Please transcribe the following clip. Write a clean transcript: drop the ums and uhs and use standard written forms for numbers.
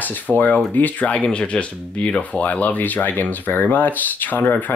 This is foil. These dragons are just beautiful. I love these dragons very much. Chandra, I'm trying